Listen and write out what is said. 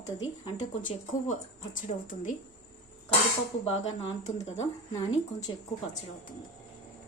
అవుతుంది, అంటే కొంచెం ఎక్కువ పచ్చడి అవుతుంది. కందిపప్పు బాగా నానుతుంది కదా, నాని కొంచెం ఎక్కువ పచ్చడి అవుతుంది.